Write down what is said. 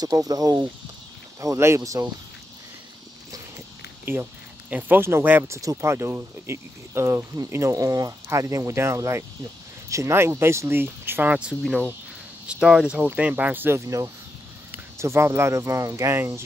Took over the whole label. So, you know, and folks know what happened to Tupac though, you know, on how the thing went down. Like, you know, Suge Knight was basically trying to, you know, start this whole thing by himself, you know, to involve a lot of gangs.